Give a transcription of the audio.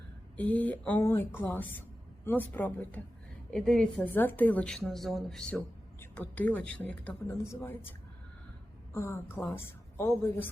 І ой, клас. Ну, спробуйте. І дивіться, затилочну зону всю. Чи потилочну, як там вона називається. А, клас. Обов'язково.